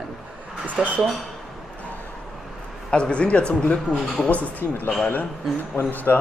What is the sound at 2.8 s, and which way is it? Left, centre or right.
Speech, left.